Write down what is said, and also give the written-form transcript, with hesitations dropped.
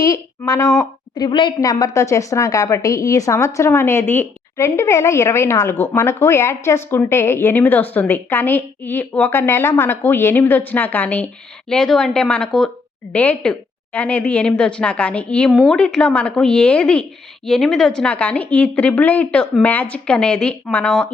మనం 888 నెంబర్తో చేస్తున్నాం కాబట్టి ఈ సంవత్సరం అనేది 2024 మనకు యాడ్ చేసుకుంటే 8 వస్తుంది. కానీ ఈ ఒక నెల మనకు 8 వచ్చినా కానీ, లేదు అంటే మనకు డేట్ అనేది 8 వచ్చినా కానీ, ఈ మూడిట్లో మనకు ఏది 8 వచ్చినా కానీ ఈ 888 మ్యాజిక్ అనేది మనం.